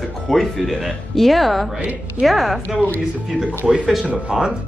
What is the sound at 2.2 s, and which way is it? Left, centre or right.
Speech, centre.